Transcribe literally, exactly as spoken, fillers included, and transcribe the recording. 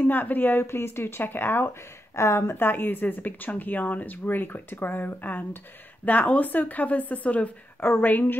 That video, please do check it out. Um, that uses a big chunky yarn. It's really quick to grow, and that also covers the sort of arranging.